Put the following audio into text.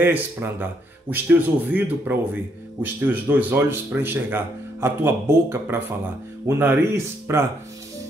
Pés para andar, os teus ouvidos para ouvir, os teus dois olhos para enxergar, a tua boca para falar, o nariz para